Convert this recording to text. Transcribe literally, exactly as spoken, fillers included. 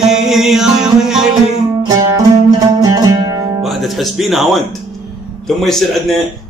يا ويلي. بعد تحسبينها وانت. ثم يصير عندنا.